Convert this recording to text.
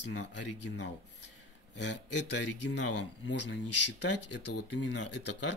Оригинал. Это оригиналом можно не считать, это вот именно эта карта.